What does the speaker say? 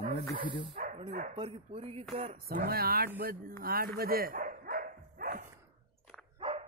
दिखी रहो। ऊपर की पूरी की कर। समय 8 बजे।